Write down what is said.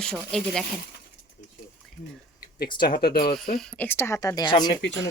এই যে দেখেন, এক্সট্রা হাতা দেওয়া আছে, এক্সট্রা হাতা দেওয়া আছে, সামনে পিছনে।